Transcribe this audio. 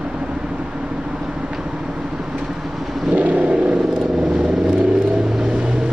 (no speech)